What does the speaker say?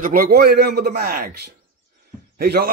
The bloke, what are you doing with the mags? He's like,